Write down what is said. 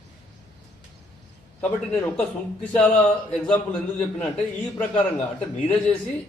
కాబట్టి నేను ఒక్క సుంకిశాల ఎగ్జాంపుల్ ఎందుకు చెప్పినా అంటే ఈ ప్రకారంగా అంటే మీరే చేసి.